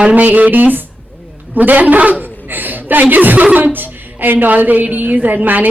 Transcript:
All my ADs, Udayanna, thank you so much, and all the ADs and manage.